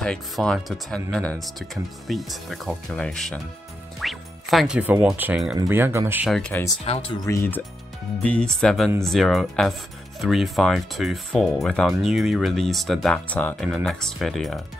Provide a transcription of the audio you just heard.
Take 5 to 10 minutes to complete the calculation. Thank you for watching, and we are going to showcase how to read D70F3524 with our newly released adapter in the next video.